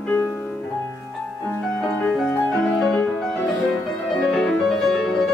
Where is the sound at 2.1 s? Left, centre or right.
Centre.